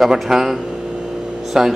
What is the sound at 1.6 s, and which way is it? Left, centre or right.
Speech, centre.